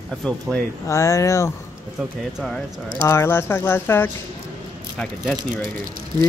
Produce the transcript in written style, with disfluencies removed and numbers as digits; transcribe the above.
I feel played. I know. It's okay. It's all right. It's all right. All right, last pack, last pack. Pack of Destiny right here.